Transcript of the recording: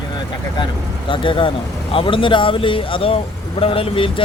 ചക്കക്കാനം. ചക്കേക്കാനോ. അവിടുന്ന് രാവിലെ അതോ ഇവിടെ എവിടെയെങ്കിലും വീൽ ചെയർ?